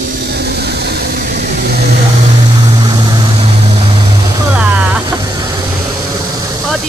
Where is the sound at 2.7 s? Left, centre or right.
Centre.